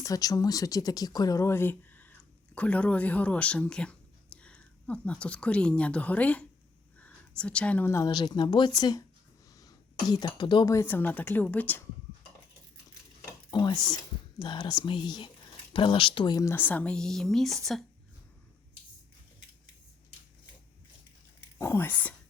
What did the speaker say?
Чомусь оті такі кольорові горошинки. От вона тут коріння догори. Звичайно, вона лежить на боці. Їй так подобається, вона так любить. Ось, зараз ми її прилаштуємо на саме її місце. Ось.